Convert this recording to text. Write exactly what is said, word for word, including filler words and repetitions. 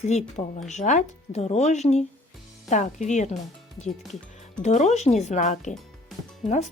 Слід поважати дорожні, так, вірно, дітки, дорожні знаки.